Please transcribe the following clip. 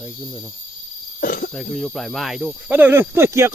ไต่ขึ้นไปเนาะ ไต่ขึ้นอยู่ปลายไม้ดู เอา ดู ดู ดู เกียร์